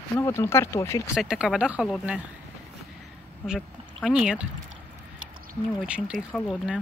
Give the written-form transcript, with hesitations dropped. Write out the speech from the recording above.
Ну вот он, картофель. Кстати, такая вода холодная. Уже... А нет, не очень-то и холодная.